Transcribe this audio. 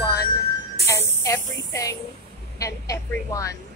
And everything and everyone.